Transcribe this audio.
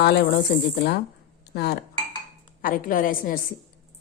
காலை உணவு செஞ்சுக்கலாம். நான் 1/2 கிலோ ரேஷன் அரிசி.